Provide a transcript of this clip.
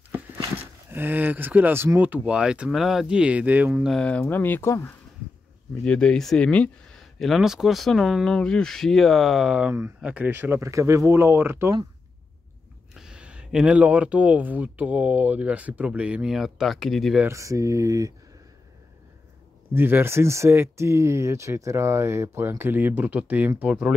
Questa qui è la Smooth White, me la diede un amico, mi diede i semi e l'anno scorso non riuscì a crescerla perché avevo l'orto e nell'orto ho avuto diversi problemi, attacchi di diversi insetti, eccetera, e poi anche lì il brutto tempo, il problema.